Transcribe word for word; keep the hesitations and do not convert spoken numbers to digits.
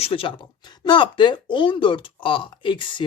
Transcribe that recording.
üç ile çarpalım. Ne yaptı? on dört A eksi